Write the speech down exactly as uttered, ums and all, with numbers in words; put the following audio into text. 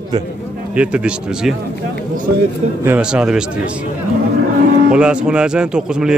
Yetti. Yetti deyishdi bizga. To'qson yetti. Demak, shunaqa deb eshitdik biz. Xullas, xunajan to'qqiz million.